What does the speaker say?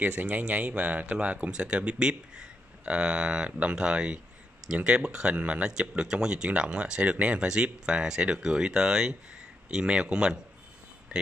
Kia sẽ nháy nháy và cái loa cũng sẽ kêu bíp bíp. Đồng thời những cái bức hình mà nó chụp được trong quá trình chuyển động á, sẽ được nén thành file zip và sẽ được gửi tới email của mình.